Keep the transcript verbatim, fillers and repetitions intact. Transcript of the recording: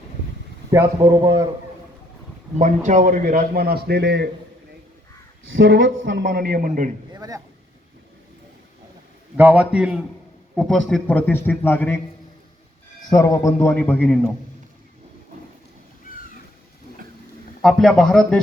त्याचबरोबर मंचावर विराजमान असलेले सर्वच सन्माननीय मंडळी, गावातील उपस्थित प्रतिष्ठित नागरिक, सर्व बंधू आणि भगिनींनो, आपल्या भारत देश.